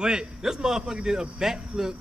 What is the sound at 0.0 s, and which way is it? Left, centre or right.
Speech, centre.